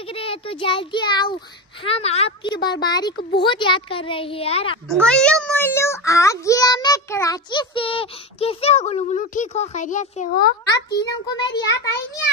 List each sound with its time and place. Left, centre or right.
0.1 s a child's voice: centre
3.2 s speech: left
3.4 s a woman's voice: centre
5.0 s a child's voice: centre; by 10.5 s left
10.9 s a child's voice: centre